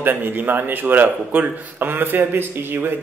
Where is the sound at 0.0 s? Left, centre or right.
Right.